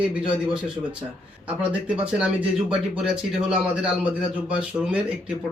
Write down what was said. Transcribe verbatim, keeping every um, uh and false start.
বিজয় দিবসের শুভেচ্ছা। আপনারা দেখতে পাচ্ছেন আমি যে জুব্বাটি পরে আছি, এটা হলো আমাদের আলমদিনা জুব্বা শোরুমের একটি।